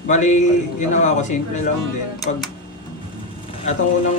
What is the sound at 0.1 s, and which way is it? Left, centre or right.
A man's voice, left.